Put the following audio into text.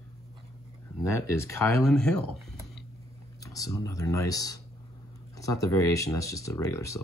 And that is Kylin Hill. So another nice, it's not the variation, that's just a regular silver.